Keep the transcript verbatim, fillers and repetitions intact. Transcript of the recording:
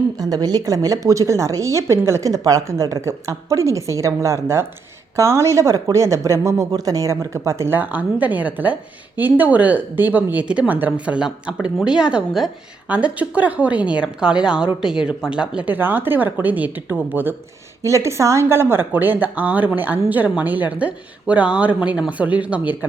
அந்த வெள்ளிக்கிழமையில் பூஜைகள் நிறைய பெண்களுக்கு இந்த பழக்கங்கள் இருக்குது. அப்படி நீங்கள் செய்கிறவங்களா இருந்தால் காலையில் வரக்கூடிய அந்த பிரம்ம முகூர்த்த நேரம் இருக்குது பார்த்தீங்களா, அந்த நேரத்தில் இந்த ஒரு தீபம் ஏற்றிட்டு மந்திரம் சொல்லலாம். அப்படி முடியாதவங்க அந்த சுக்கரஹோரை நேரம் காலையில் ஆறு டு ஏழு பண்ணலாம். இல்லாட்டி ராத்திரி வரக்கூடிய இந்த எட்டு டு ஒம்பது, இல்லாட்டி சாயங்காலம் வரக்கூடிய அந்த ஆறு மணி அஞ்சரை மணிலேருந்து ஒரு ஆறு மணி நம்ம சொல்லியிருந்தோம் ஏற்கனவே.